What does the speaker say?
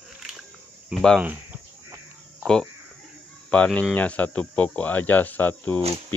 Bang, kok panennya satu pokok aja satu?